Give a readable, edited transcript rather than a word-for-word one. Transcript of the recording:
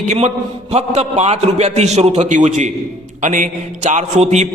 કિંમત ફક્ત 5 રૂપિયાથી શરૂ થતી હોય છે અને 400થી